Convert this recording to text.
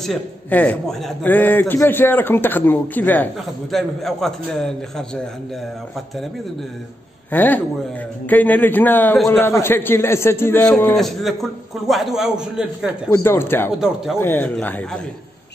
إيه. كيفاش راكم تخدموا؟ كيفاه؟ نخدموا دائما في الأوقات اللي خارجه عن أوقات التلاميذ. ها؟ كاينه لجنة ولا مشاكل الأساتذة؟ مشاكل الأساتذة، كل واحد وش الفكرة تاعو والدور تاعو. والدور تاعو. إيه، الله يبارك.